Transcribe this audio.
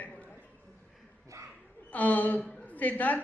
Siddharth.